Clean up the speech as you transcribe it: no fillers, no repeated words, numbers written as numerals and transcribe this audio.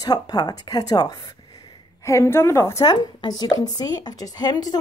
Top part cut off. Hemmed on the bottom, as you can see, I've just hemmed it on.